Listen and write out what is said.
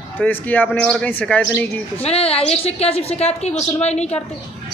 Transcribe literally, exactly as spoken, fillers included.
तो इसकी आपने और कहीं शिकायत नहीं की कुछ? मैंने एक सौ इक्यासी शिकायत की, वो सुनवाई नहीं करते।